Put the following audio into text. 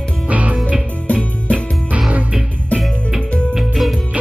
(no speech)